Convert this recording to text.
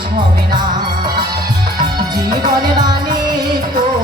হবে না। জীবন মানে তো।